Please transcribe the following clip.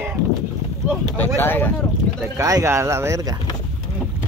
Te caiga a la verga.